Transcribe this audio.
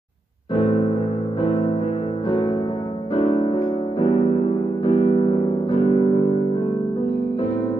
(no speech)